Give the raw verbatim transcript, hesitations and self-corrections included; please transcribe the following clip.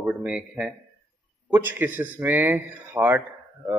Covid में एक है। कुछ केसेस में हार्ट।